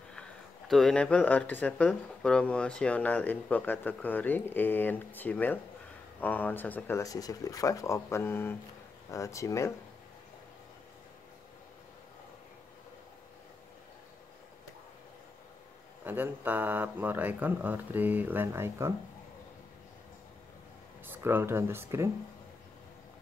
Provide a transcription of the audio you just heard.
To enable or disable promotional info category in Gmail on Samsung Galaxy Z Flip 5, open Gmail. And then tap more icon or three line icon. Scroll down the screen.